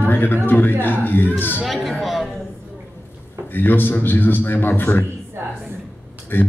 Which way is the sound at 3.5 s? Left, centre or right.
Left.